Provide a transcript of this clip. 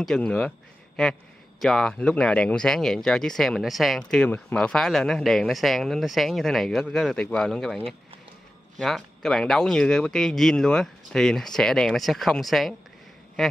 Chân nữa ha, cho lúc nào đèn cũng sáng vậy, cho chiếc xe mình nó sang. Khi mà mở phá lên á, đèn nó sang, nó sáng như thế này rất rất là tuyệt vời luôn các bạn nha. Đó, các bạn đấu như cái zin luôn á thì đèn nó sẽ không sáng ha.